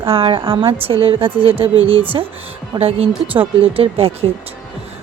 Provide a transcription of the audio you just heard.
আর আমার ছেলের কাছে যেটা বেরিয়েছে ওটা কিন্তু চকলেটের প্যাকেট।